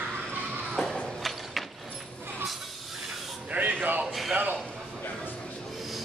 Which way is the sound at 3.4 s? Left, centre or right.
Right.